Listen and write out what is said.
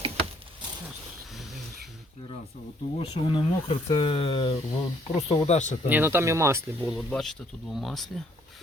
Раз. От того, що воно мокре, це просто вода ще там. Ні, ну там і маслі було, от бачите, тут у маслі.